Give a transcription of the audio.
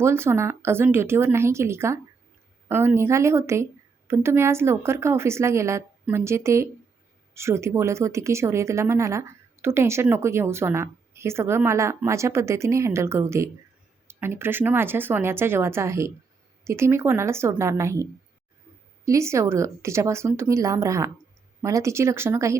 बोल सोना, अजून ड्युटीवर नाही गेली का? निघाले होते, पण तुम्ही आज लवकर का ऑफिसला गेलात? म्हणजे ते. श्रुती बोलत होती की शौर्य तिला म्हणाला, तू टेन्शन नको घेऊ सोना, हे सगळं मला माझ्या पद्धतीने हँडल करू दे. आणि प्रश्न माझ्या सोन्याच्या जीवाचा आहे, तिथे मी कोणालाच सोडणार नाही. प्लीज शौर्य, तिच्यापासून तुम्ही लांब राहा. मला तिची लक्षणं काही.